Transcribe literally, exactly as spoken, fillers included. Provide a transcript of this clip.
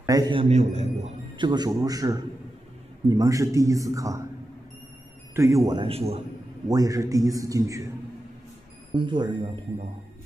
白天没有来过这个手术室，你们是第一次看。对于我来说，我也是第一次进去。工作人员通道。